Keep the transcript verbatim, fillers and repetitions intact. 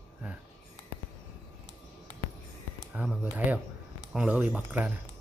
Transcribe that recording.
À. Đó, mọi người thấy không? Con lửa bị bật ra nè.